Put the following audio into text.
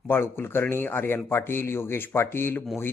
Balu Kulkarni, Aryan Patil, Yogesh Patil, Mohit.